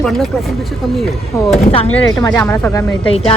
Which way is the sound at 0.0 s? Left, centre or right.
Centre.